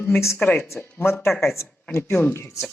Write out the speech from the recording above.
Mix करायचं, मध टाकायचं आणि पिऊन घ्यायचं.